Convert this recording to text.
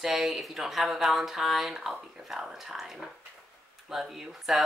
Day. If you don't have a Valentine, I'll be your Valentine. Love you. So.